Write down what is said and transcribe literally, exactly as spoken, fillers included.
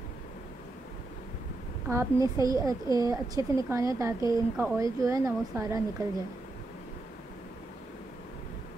आपने सही अच्छे से निकालना है ताकि इनका ऑयल जो है ना वो सारा निकल जाए।